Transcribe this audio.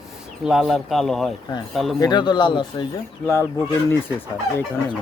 লাল আর কালো হয়, তাহলে এটা তো লাল আছে, এই যে লাল বুকের নিচে স্যার, এখানে।